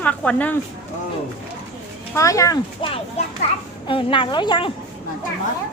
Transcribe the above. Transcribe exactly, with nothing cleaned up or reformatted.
มาขวดหนึ่ง เออ พอยัง ใหญ่จะพัด เออหนักแล้วยัง หนักใช่ไหม